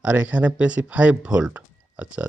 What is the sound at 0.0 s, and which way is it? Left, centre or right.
Speech, centre.